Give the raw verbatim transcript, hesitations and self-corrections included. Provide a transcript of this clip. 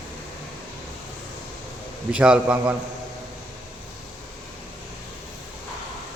বিশাল প্রাঙ্গণ।